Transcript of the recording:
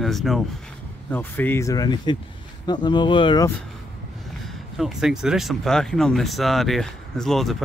There's no fees or anything, not that I'm aware of. I don't think so. There is some parking on this side here. There's loads of